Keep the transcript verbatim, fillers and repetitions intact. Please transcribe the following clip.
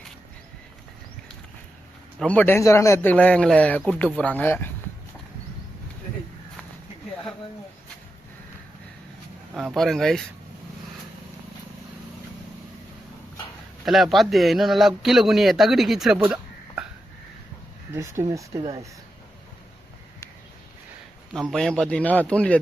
ரொம்ப டேஞ்சரான இடத்துக்குலாம் எங்களை கூப்பிட்டு போகிறாங்க. பாருங்க கைஸ், தலை பார்த்து இன்னும் நல்லா கீழே குனிய தகுடி கீச்சிட போது. Just missed guys. நம்ம பையன் பார்த்தீங்கன்னா தூண்டில.